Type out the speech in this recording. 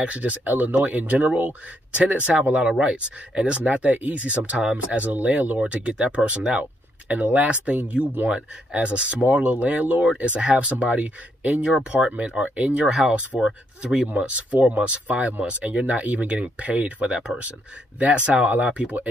Actually just Illinois in general, tenants have a lot of rights, and it's not that easy sometimes as a landlord to get that person out. And the last thing you want as a smaller landlord is to have somebody in your apartment or in your house for 3 months, 4 months, 5 months, and you're not even getting paid for that person. That's how a lot of people